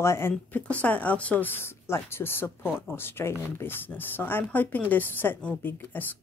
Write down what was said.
And because I also like to support Australian business, so I'm hoping this set will be as